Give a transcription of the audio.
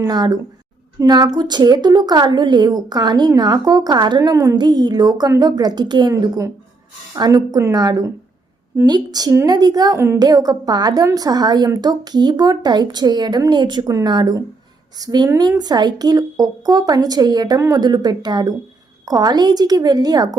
నాకు చేతులు కాళ్ళు లేవు, కానీ నాకో కారణముంది ఈ లోకంలో బ్రతికేందుకు అనుకున్నాడు. నిక్ చిన్నదిగా ఉండే ఒక పాదం సహాయంతో కీబోర్డ్ టైప్ చేయడం నేర్చుకున్నాడు. స్విమ్మింగ్, సైకిల్ ఒక్కో పని చేయటం మొదలుపెట్టాడు. కాలేజీకి వెళ్ళి.